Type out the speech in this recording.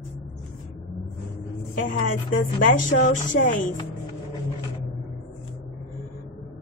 It has the special shape.